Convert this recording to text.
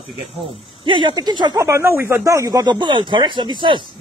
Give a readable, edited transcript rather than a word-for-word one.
To get home. Yeah, you're taking transport, but now with a dog, you got to book a correct services.